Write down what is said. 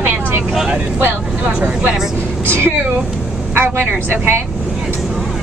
Romantic, well, whatever, to our winners, okay?